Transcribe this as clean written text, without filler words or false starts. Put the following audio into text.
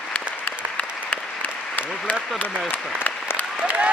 Wo bleibt er, der Meister?